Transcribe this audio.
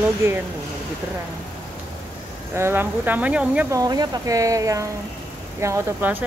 Halogen, lebih terang. Lampu utamanya omnya maunya pakai yang Autoplaza